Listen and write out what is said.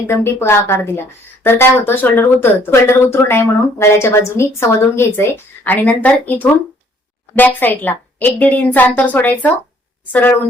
एकदम डीप आकार दिला तर काय होतं, शोल्डर उतरतो. शोल्डर उतरू नये म्हणून गळ्याच्या बाजूनी 2.25 घ्यायचंय आणि नंतर इथून बॅक साईडला 1-1.5 इंच अंतर सोडायचं, सरळ.